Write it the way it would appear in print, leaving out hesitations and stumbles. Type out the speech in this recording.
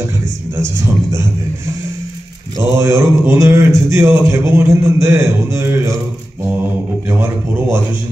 시작하겠습니다. 죄송합니다. 네. 여러분 오늘 드디어 개봉을 했는데 오늘 영화를 보러 와주신.